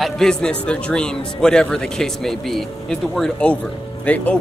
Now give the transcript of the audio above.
At business, their dreams, whatever the case may be, is the word over. They